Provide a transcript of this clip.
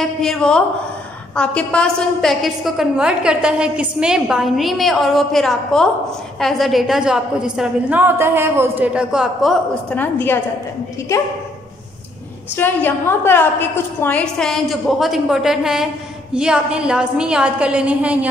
फिर वो आपके पास उन पैकेट्स को कन्वर्ट करता है किसमें, बाइनरी में, और वो फिर आपको as a data जो आपको जिस तरह मिलना होता है वो उस डेटा को आपको उस तरह दिया जाता है। ठीक है स्टूडेंट, यहाँ पर आपके कुछ पॉइंट्स हैं जो बहुत इंपॉर्टेंट हैं, ये आपने लाजमी याद कर लेने हैं।